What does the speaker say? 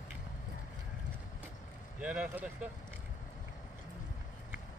Diğer arkadaşlar?